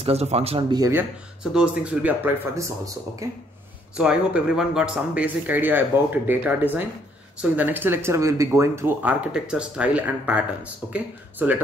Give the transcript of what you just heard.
Discussed function and behavior. So those things will be applied for this also. Okay. So I hope everyone got some basic idea about data design. So in the next lecture, we will be going through architecture, style and patterns. Okay. So let